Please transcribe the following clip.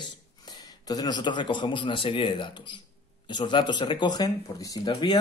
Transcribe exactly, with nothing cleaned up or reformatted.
Entonces nosotros recogemos una serie de datos. Esos datos se recogen por distintas vías.